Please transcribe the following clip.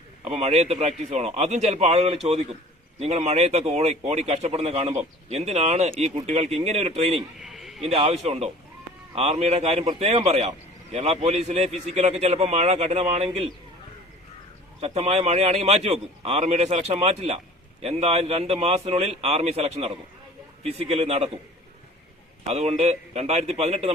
അപ്പോൾ മഴയത്ത് പ്രാക്ടീസ് വേണോ? അതും ചിലപ്പോൾ ആളുകൾ ചോദിക്കും, നിങ്ങൾ മഴയത്തൊക്കെ ഓടി ഓടി കഷ്ടപ്പെടുന്ന കാണുമ്പം എന്തിനാണ് ഈ കുട്ടികൾക്ക് ഇങ്ങനെ ഒരു ട്രെയിനിങ് ഇതിന്റെ ആവശ്യമുണ്ടോ? ആർമിയുടെ കാര്യം പ്രത്യേകം പറയാം. കേരള പോലീസിലെ ഫിസിക്കലൊക്കെ ചിലപ്പോൾ മഴ കഠിനമാണെങ്കിൽ, ശക്തമായ മഴയാണെങ്കിൽ മാറ്റിവെക്കും. ആർമിയുടെ സെലക്ഷൻ മാറ്റില്ല. എന്തായാലും 2 മാസത്തിനുള്ളിൽ ആർമി സെലക്ഷൻ നടക്കും, ഫിസിക്കൽ നടക്കും. അതുകൊണ്ട് 2018.